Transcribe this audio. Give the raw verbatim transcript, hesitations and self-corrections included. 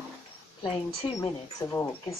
Playing two minutes of orchestra.